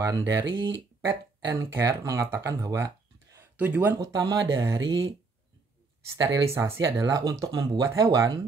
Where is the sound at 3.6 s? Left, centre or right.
Right.